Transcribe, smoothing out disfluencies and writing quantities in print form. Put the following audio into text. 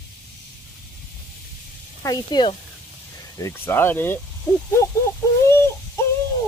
How you feel? Excited. Ooh, ooh, ooh, ooh, ooh.